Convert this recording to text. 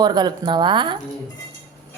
కూర కలుపుతున్నావా?